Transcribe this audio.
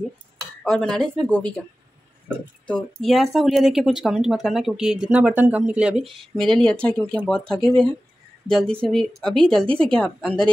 और बना रहे हैं इसमें गोभी का। तो ये ऐसा हुलिया देख के कुछ कमेंट मत करना, क्योंकि जितना बर्तन कम निकले अभी मेरे लिए अच्छा है, क्योंकि हम बहुत थके हुए हैं। जल्दी से भी अभी जल्दी से क्या अंदर।